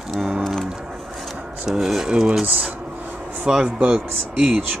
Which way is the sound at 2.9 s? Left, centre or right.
Right.